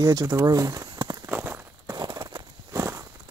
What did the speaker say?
Edge of the road.